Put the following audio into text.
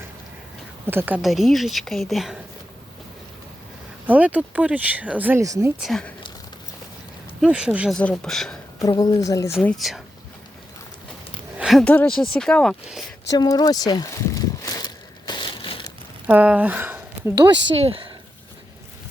Отака доріжечка йде. Але тут поруч залізниця. Ну, що вже зробиш? Провели залізницю. До речі, цікаво, в цьому році досі.